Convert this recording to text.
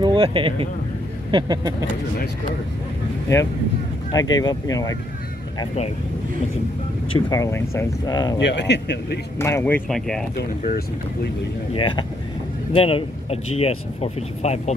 Away. Yeah. Those are nice cars. Yep. I gave up, you know, like after I went to two car lengths, I was, oh, Yeah. Well, I might waste my gas. Don't embarrass them completely. Yeah. Yeah. Then a GS 455 pulled.